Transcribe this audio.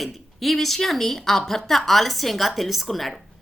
ఈ విషయాన్ని ఆ భర్త ఆలస్యంగా తెలుసుకున్నాడు.